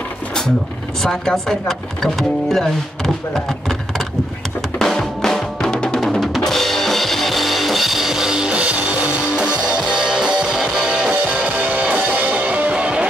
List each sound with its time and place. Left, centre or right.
1.0 s speech: centre
4.7 s drum: centre
5.9 s drum kit: centre
9.4 s music: centre
11.1 s music: right